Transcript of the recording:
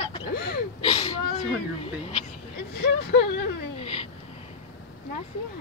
It's on your face. It's in front of me. Now see.